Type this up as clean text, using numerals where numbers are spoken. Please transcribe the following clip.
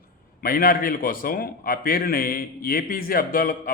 మైనారిటీల కోసం ఆ పేరుని ఏపీజే.